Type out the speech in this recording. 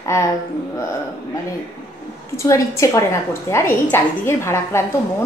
মানে কিছু আর ইচ্ছে করে না করতে। আর এই চারিদিকের ভারাক্রান্ত মন।